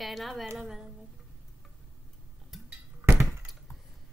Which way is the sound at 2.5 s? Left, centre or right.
Centre.